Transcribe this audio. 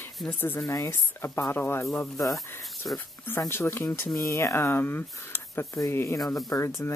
And this is a nice bottle. I love the sort of French looking to me, but the, you know, the birds and the